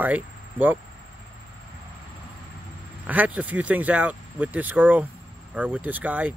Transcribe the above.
All right, well, I hatched a few things out with this girl, or with this guy.